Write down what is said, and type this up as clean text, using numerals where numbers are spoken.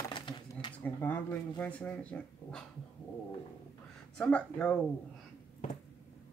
Somebody, yo.